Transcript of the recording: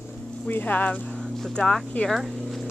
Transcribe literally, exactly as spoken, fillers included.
We have the dock here.